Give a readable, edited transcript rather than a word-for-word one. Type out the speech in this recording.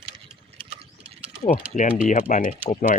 โอ้ แล่นดีครับบาดนี้ กบน้อย